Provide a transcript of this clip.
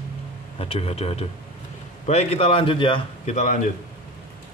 Aduh, aduh, aduh. Baik, kita lanjut ya. Kita lanjut.